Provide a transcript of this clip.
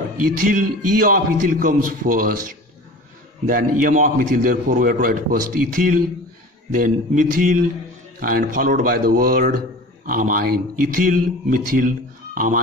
Ethyl, E of ethyl comes first, then M of methyl. Therefore we have to write first ethyl, then methyl, and followed by the word amine. Ethyl, methyl, amine.